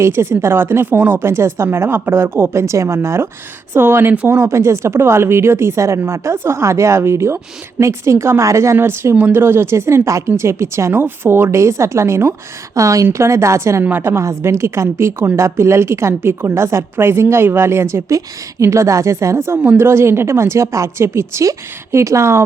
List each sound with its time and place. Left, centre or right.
0.0 s a woman's voice: right
13.8 s speech: right